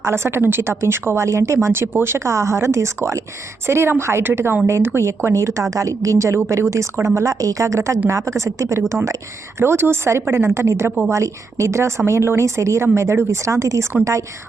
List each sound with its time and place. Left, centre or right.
0.0 s a woman's voice: right
9.6 s a woman's voice: right